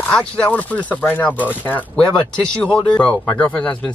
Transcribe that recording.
Actually, I want to put this up right now, bro. I can't. We have a tissue holder. Bro, my girlfriend has been